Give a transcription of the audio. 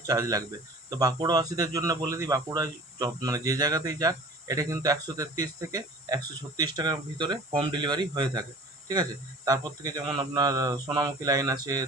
Charge লাগবে। তো বাঁকুড়াবাসীদের জন্য বলে দিই, বাঁকুড়ায় মানে যে জায়গাতেই যাক, এটা কিন্তু 133 থেকে 136 টাকার ভিতরে হোম ডেলিভারি হয়ে থাকে, ঠিক আছে। তারপর থেকে যেমন আপনার সোনামুখী লাইন আছে।